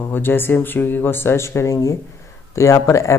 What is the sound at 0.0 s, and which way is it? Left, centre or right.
Speech, left.